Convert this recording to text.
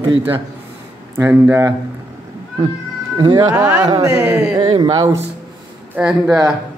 Peter. And yeah, hey, mouse. And.